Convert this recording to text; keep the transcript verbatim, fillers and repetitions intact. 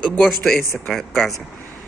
Eu gosto dessa casa.